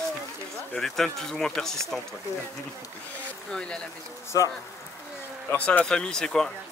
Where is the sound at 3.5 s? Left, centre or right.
Centre.